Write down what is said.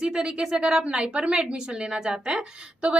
इसी तरीके से अगर आप नाइपर में एडमिशन लेना चाहते हैं तो।